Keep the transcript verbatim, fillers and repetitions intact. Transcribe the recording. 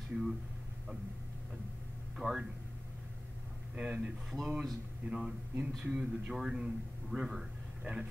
To a, a garden, and it flows, you know, into the Jordan River, and it